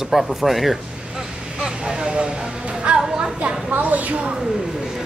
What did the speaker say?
The proper front here. I want that lollipop.